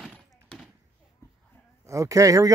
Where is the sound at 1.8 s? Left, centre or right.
Right.